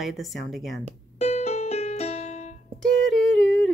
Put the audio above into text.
The sound again.